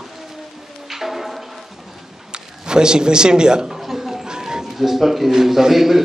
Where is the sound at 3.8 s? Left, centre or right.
Centre.